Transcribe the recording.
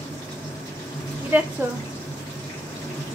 কি দেখছো?